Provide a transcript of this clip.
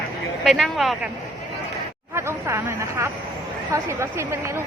ไปนั่งรอกัน พาดองศาหน่อยนะครับ พอฉีดวัคซีนเป็นไงลูก